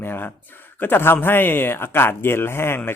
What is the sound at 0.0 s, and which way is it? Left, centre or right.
Speech, left.